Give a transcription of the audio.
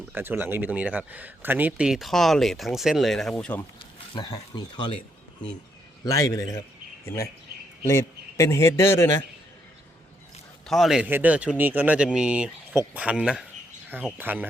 กันชนหลังก็มีตรงนี้นะครับ คันนี้ตีท่อเลสทั้งเส้นเลยนะครับคุณผู้ชม นะฮะนี่ท่อเลสนี่ไล่ไปเลยนะครับ เห็นไหม เลสเป็น header ด้วยนะ ท่อเลส header ชุดนี้ก็น่าจะมี 6,000นะ5-6,000นะ